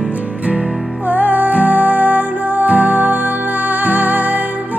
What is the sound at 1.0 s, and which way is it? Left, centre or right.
Music, right.